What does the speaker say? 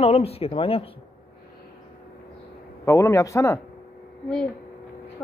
Oğlum bisikleti, manyak mısın? Bak oğlum yapsana. Ne?